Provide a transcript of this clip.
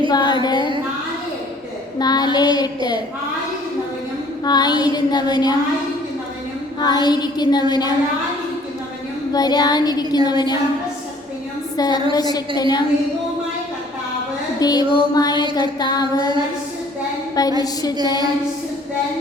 വെളിപാട് 4:8. 4:8. ആയിരുന്നവനും ആയിരുന്നവനും ആയിരിക്കുന്നവനും ആയിരിക്കുന്നവനും വരാനിരിക്കുന്നവനും വരാനിരിക്കുന്നവനും സർവശക്തനും സർവശക്തനും ദൈവവുമായ കർത്താവ് പരിശുദ്ധൻ പരിശുദ്ധൻ. പരിശുദ്ധൻ. പരിശുദ്ധൻ.